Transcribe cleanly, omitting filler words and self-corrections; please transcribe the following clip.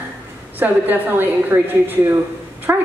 So I would definitely encourage you to try.